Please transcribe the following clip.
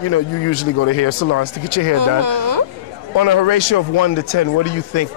You know, you usually go to hair salons to get your hair done. On a ratio of 1 to 10, what do you think